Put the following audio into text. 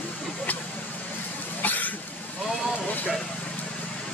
Oh, okay.